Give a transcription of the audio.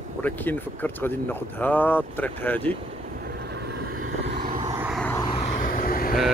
ولكن فكرت غادي ناخذ هاد الطريق هادي.